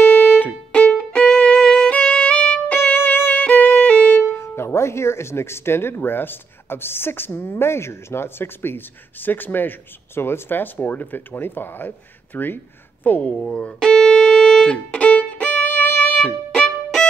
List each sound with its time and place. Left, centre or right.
0.0 s music: left
0.7 s music: left
1.6 s music: centre
1.9 s violin: left
4.3 s speech: left
13.4 s music: left